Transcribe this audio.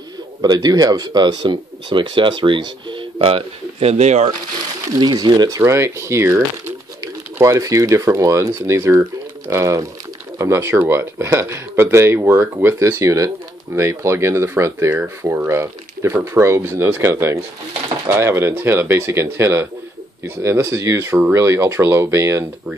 But I do have some accessories, and they are these units right here. Quite a few different ones, and these are, I'm not sure what, but they work with this unit, and they plug into the front there for different probes and those kind of things. I have an antenna, basic antenna, and this is used for really ultra low band.